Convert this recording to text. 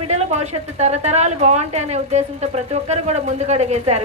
బిడ్డల భవిష్యత్తు తరతరాలు బాగుంటాయి అనే ఉద్దేశంతో ప్రతి ఒక్కరు కూడా ముందుకు అడుగేశారు.